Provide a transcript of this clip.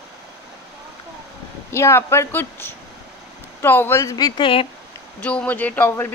यहाँ पर कुछ टॉवल्स भी थे, जो मुझे टॉवल भी।